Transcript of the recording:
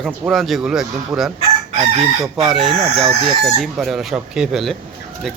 এখন পুরান যেগুলো একদম পুরান, আর ডিম তো পারেই না, যাও দিয়ে একটা ডিম পারে ওরা সব খেয়ে ফেলে।